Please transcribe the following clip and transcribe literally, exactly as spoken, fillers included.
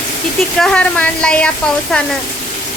किती कहर मांडला या पावसानं.